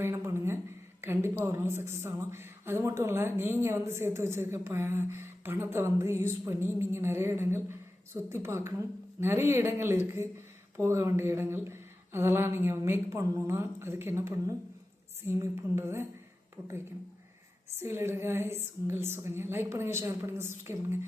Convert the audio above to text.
பயணம் பண்ணுங்கள். கண்டிப்பாக ஒரு நாள் சக்ஸஸ் ஆகலாம். அது மட்டும் இல்லை, நீங்கள் வந்து சேர்த்து வச்சுருக்க பணத்தை வந்து யூஸ் பண்ணி நீங்கள் நிறைய இடங்கள் சுற்றி பார்க்கணும். நிறைய இடங்கள் இருக்குது, போக வேண்டிய இடங்கள். அதெல்லாம் நீங்கள் மேக் பண்ணணுன்னா அதுக்கு என்ன பண்ணணும்? சேமிப்புன்றதை போட்டு வைக்கணும். See you later guys. உங்கள் சுகன்யா. லைக் பண்ணுங்கள், ஷேர் பண்ணுங்கள், சப்ஸ்கிரைப் பண்ணுங்கள்.